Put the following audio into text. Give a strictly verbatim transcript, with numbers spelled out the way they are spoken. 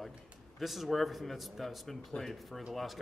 This is where everything that's that's been played for the last.